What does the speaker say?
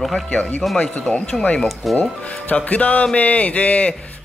할게요. 이것만 있어도 엄청 많이 먹고. 자, 그 다음에 이제.